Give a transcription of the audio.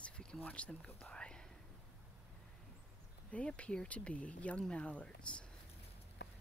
See if we can watch them go by. They appear to be young mallards.